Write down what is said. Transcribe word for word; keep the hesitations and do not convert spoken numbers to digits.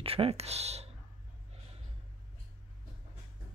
Tracks.